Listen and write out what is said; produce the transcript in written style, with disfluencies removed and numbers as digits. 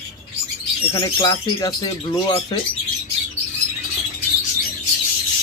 এখানে ক্লাসিক আছে, ব্লু আছে।